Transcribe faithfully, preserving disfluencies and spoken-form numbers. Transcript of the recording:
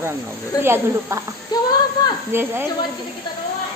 Iya, gue lupa. Coba apa? Biasanya Cuma kita kita doang.